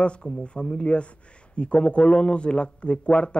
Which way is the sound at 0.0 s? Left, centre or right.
Left.